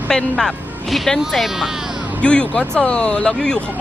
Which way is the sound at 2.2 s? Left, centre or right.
Centre.